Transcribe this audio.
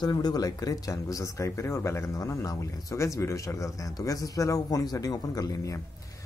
Video को like करें, channel को सब्सक्राइब करें और बेल आइकन दबाना ना भूलें। So guys video start करते हैं। तो गाइस सबसे पहले आपको फोन की सेटिंग ओपन कर लेनी है।